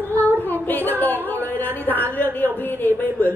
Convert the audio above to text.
เล่าแทนแก นี่จะบอกก่อนเลยนะนิทานเรื่องนี้ของพี่นี่ไม่เหมือน